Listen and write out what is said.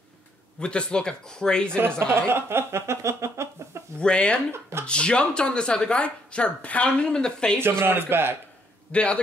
With this look of craze in his eye, ran, jumped on this other guy, started pounding him in the face. Jumping on his back. The other